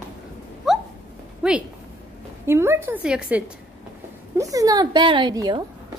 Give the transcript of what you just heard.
Oh, wait. Emergency exit. This is not a bad idea.